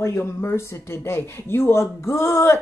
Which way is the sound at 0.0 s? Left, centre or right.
Left.